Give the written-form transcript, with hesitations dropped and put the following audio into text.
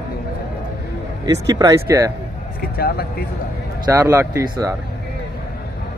इसकी प्राइस क्या है? इसकी 4,30,000। 4,30,000।